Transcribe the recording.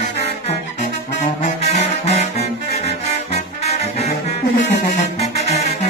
(no speech)